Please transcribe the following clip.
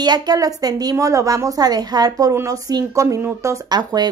Y ya que lo extendimos, lo vamos a dejar por unos 5 minutos a fuego.